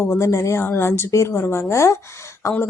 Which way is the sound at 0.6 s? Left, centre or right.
Left.